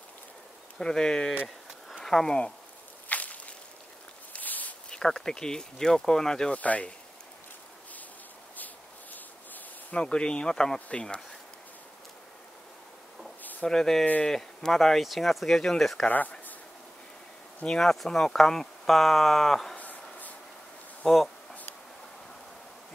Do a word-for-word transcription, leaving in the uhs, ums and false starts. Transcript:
それで葉も比較的良好な状態のグリーンを保っています。それでまだいちがつ下旬ですから、にがつの寒波を。